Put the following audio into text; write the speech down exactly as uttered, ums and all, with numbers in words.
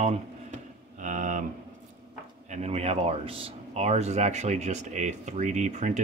Um, and then we have ours. Ours is actually just a three D printed.